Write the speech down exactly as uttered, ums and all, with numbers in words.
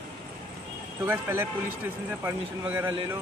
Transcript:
तो गाइस पहले police station से परमिशन वगैरह ले लो।